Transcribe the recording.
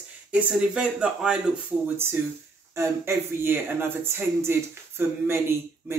It's an event that I look forward to every year, and I've attended for many, many